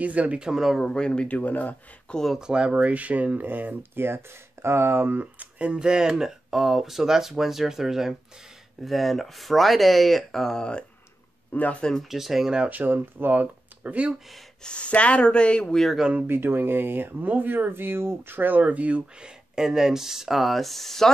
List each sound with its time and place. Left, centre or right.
0.0 s speech: right
0.4 s speech: centre
0.7 s speech: centre; by 1.8 s left
2.3 s speech: centre
11.5 s speech: left
12.0 s speech: centre
12.6 s speech: right
14.6 s speech: left
16.3 s speech: right; by 21.1 s centre